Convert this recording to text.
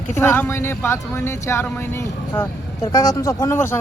किती? 6 महिने, 5 महिने, 4 महिने. हां, तर काका, तुमचा फोन नंबर सांगा.